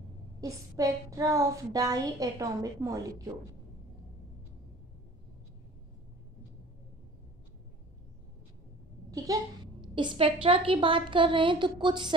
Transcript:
Spectra of diatomic molecule. ठीक है, spectra की बात कर रहे हैं तो कुछ